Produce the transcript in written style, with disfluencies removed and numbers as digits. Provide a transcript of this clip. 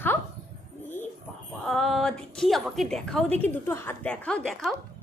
খাও। ই বাবা, দেখি আমাকে দেখাও, দেখি দুটো হাত দেখাও, দেখাও।